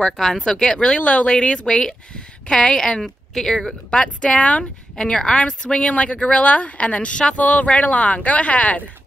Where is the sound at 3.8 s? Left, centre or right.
Left.